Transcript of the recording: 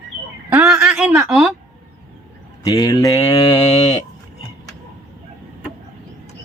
Ah, ain mao. Dili.